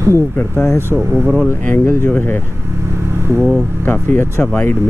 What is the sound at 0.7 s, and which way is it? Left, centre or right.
Speech, right.